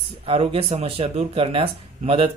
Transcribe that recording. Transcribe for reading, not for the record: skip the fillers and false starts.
आरोग्य समस्या दूर करण्यास मदत.